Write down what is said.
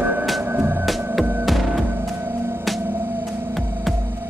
(no speech)